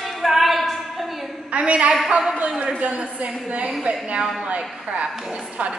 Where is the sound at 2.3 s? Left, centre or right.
Right.